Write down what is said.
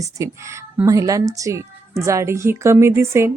दिसतील. महिलांची जाडीही कमी दिसेल.